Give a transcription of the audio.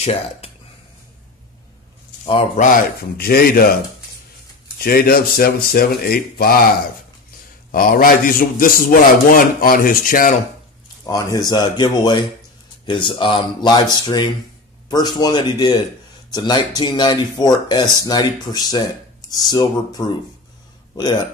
Chat. All right, from Jdub. Jdub 7785. All right, this is what I won on his channel, on his giveaway, his live stream. First one that he did. It's a 1994 S 90% silver proof. Look at that.